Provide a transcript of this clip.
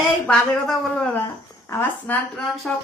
এই বাজে কথা বলবো না, আমার স্নান টান সব।